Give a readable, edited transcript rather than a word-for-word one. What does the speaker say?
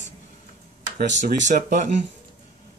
Press the reset button.